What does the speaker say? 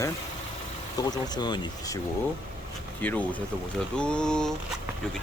조금씩은 있으시고, 뒤로 오셔서 보셔도 여기.